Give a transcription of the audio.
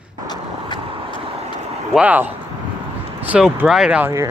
Wow, so bright out here.